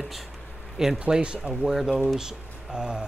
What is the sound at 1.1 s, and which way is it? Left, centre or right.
Speech, right.